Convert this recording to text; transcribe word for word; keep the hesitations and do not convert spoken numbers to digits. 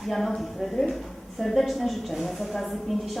Janowi Frydrych serdeczne życzenia z okazji pięćdziesiątego.